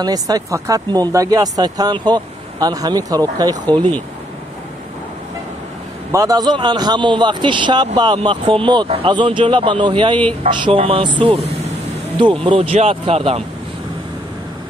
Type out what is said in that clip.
Нестай, фақат мондагӣ астай, танҳо ан ҳамин коробкаи холӣ. Баъд аз он ан ҳамон вақти шаб ба мақомот, аз он ҷумла ба ноҳияи Шоҳмансур 2 муроҷиат кардам.